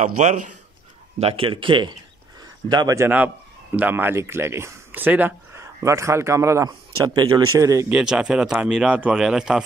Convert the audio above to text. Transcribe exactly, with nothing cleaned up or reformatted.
ور دا کړکۍ دا به جناب دا مالک لګي، صحیح ده. غټ خال کمره ده، چت پې جوړ شوی دی، ګیر چاپېره تعمیرات وغیره تاسو.